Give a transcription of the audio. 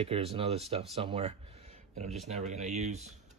Stickers and other stuff somewhere that I'm just never gonna use.